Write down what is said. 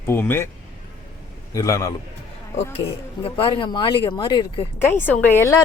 எப்பவுமே எல்லா நாளும். ஓகே, இங்க பாருங்க, மாளிகை மாதிரி இருக்கு. கைஸ், உங்க எல்லா.